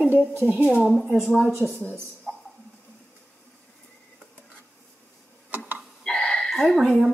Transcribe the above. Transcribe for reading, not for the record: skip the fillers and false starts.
It to him as righteousness. Abraham